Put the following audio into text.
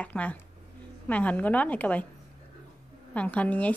Nè, màn hình của nó này các bạn, màn hình nhảy.